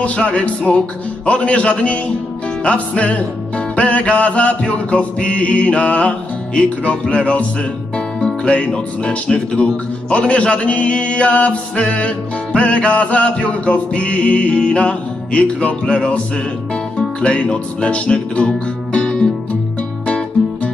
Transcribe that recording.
Szarych smug odmierza dni, a w sny Pegaza piórko wpina i krople rosy, klejnot z mlecznych dróg. Odmierza dni, a w sny Pegaza piórko wpina i krople rosy, klejnot z mlecznych dróg.